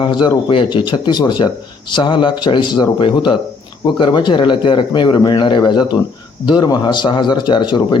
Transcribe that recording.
हजार रुपयाचे 36 वर्षात 6,40,000 रुपये होतात व कर्मचाऱ्याला त्या रकमेवर मिळणाऱ्या व्याजातून दरमहा 6,400 रुपये.